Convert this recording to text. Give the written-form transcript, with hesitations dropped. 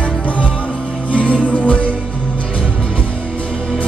While you wait.